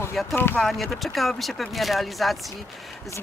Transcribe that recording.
Powiatowa nie doczekałaby się pewnie realizacji.